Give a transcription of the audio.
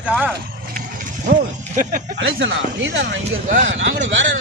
அலேசனா, நீ தான் இங்க இருக்க? நான் கூட வேற.